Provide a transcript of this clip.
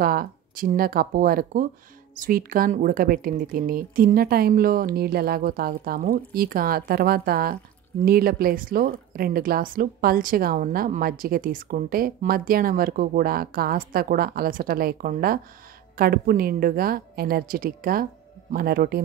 ఒక చిన్న కప్పు వరకు స్వీట్ కార్న్ ఉడకబెట్టింది తిని, తిన్న టైంలో నీళ్ళు ఎలాగో తాగుతాము. ఇక తర్వాత నీళ్ళ ప్లేస్లో 2 గ్లాసులు పల్చగా ఉన్న మజ్జిగ తీసుకుంటే మధ్యాహ్నం వరకు కూడా కాస్త కూడా అలసట లేకుండా కడుపు నిండుగా ఎనర్జెటిక్గా మన రొటీన్.